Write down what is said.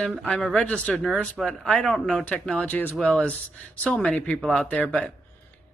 I'm a registered nurse, but I don't know technology as well as so many people out there. But